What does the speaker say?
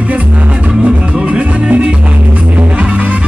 Que está enamorado de la negrita Lucía.